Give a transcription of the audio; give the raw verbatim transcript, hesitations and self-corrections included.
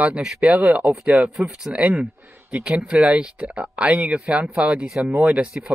Eine Sperre auf der fünfzehn N. Die kennt vielleicht einige Fernfahrer, die ist ja neu, dass die